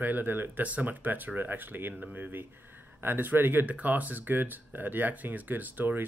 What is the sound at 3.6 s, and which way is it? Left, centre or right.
Speech, right.